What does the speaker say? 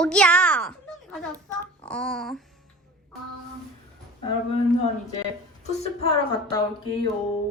여기야. 가져왔어? 어. 여러분, 전 이제 푸스파러 갔다 올게요.